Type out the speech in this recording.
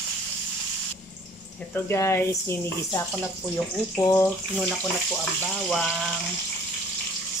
Ito guys, ginigisa ko na po yung upo. Inuna ko na po ang bawang.